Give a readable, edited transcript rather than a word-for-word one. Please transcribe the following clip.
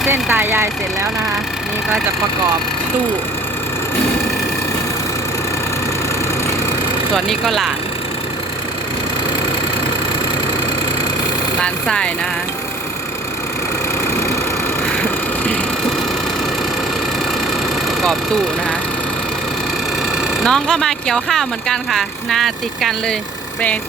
เส้นตายายเสร็จแล้วนะคะ นี่ก็จะประกอบตู้ ส่วนนี้ก็หลาน หลานไส้นะคะ ประกอบตู้นะคะ น้องก็มาเกี่ยวข้าวเหมือนกันค่ะ นาติดกันเลย แปลง